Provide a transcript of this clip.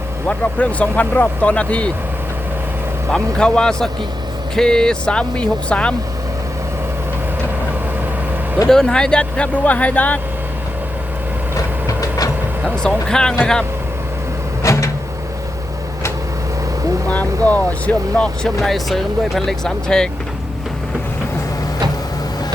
วัดรอบเครื่อง 2,000 รอบต่อนาที ปั๊มคาวาซากิ K3V63 ตัวเดินไฮดัตครับหรือว่าไฮดาร์ก ทั้งสองข้างนะครับ boom arm ก็เชื่อมนอกเชื่อมในเสริมด้วยแผ่นเหล็กสามแฉก